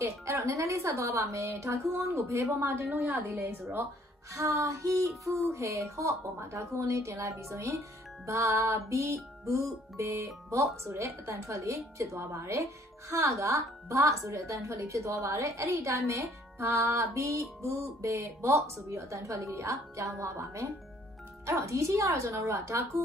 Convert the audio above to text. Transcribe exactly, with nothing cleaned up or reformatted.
ကဲအဲ့တော့နည်းနည်းလေးဆက်သွားပါမယ်။ဒါခုအွန်ကိုဘယ်ပေါ်မှာတင်လို့ရသေးလဲဆိုတော့ဟာဟီဖူဟေဟော့ပေါ်မှာဒါခုအွန်လေးတင်လိုက်ပြီဆိုရင်ဘာဘီဘူဘေဘော့ဆိုတဲ့အတန်ထွက်လေးဖြစ်သွားပါတယ်။ဟာကဘာဆိုတဲ့အတန်ထွက်လေးဖြစ်သွားပါတယ်။အဲ့ဒီအတိုင်းပဲဘာဘီဘူဘေဘော့ဆိုပြီးတော့အတန်ထွက်လေးတွေကပြောင်းသွားပါမယ်။အဲ့တော့ဒီအထိကတော့ကျွန်တော်တို့ကဒါခု